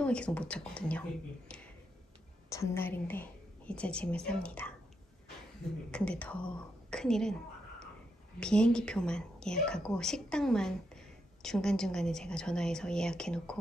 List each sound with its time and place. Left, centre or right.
0.0 s speech: centre
2.5 s speech: centre
5.9 s speech: centre
8.4 s speech: centre